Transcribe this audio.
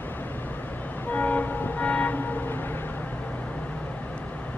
(no speech)